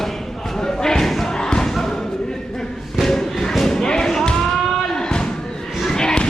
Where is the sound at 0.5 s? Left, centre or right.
Centre.